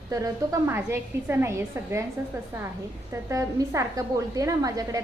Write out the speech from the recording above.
तर तो का माझ्या एकटीचा नाही आहे, सगळ्यांचाच तसा आहे. तर तर मी सारखं बोलते ना, माझ्याकडे.